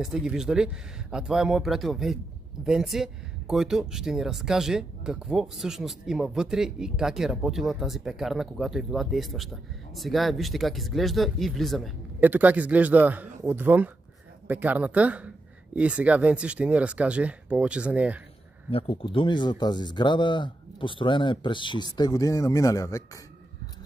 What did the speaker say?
Не сте ги виждали. А това е моят приятел Венци, който ще ни разкаже какво всъщност има вътре и как е работила тази пекарна, когато е била действаща. Сега вижте как изглежда и влизаме. Ето как изглежда отвън пекарната и сега Венци ще ни разкаже повече за нея. Няколко думи за тази сграда. Построена е през 60-те години на миналия век.